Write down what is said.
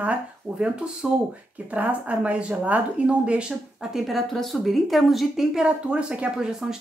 O vento sul, que traz ar mais gelado e não deixa a temperatura subir. Em termos de temperatura, isso aqui é a projeção de